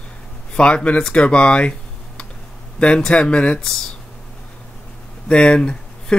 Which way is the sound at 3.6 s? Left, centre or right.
Centre.